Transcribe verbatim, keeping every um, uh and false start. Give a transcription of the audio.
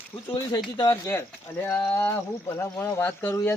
હું ચોરી થઈ હતી તમારા ઘેર? અલ્યા, હું ભલા મોણા વાત કરું યાર.